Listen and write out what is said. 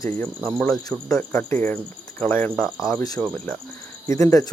ചെയ്യും. നമ്മൾ ചുണ്ട് കട്ട് കളയേണ്ട ആവശ്യവുമില്ല. ഇതിന്റെ.